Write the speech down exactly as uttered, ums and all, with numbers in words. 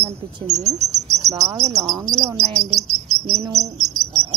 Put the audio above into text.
అనిపించింది. బాగా లాంగ్లో ఉన్నాయండి. నేను.